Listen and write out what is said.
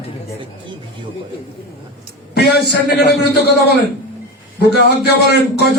PI সিন্ডিকেটের বিরুদ্ধে কথা বলেন, বুকে হাত দিয়ে বলেন। কয়জন?